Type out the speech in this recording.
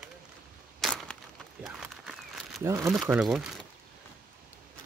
Yeah, I'm a carnivore.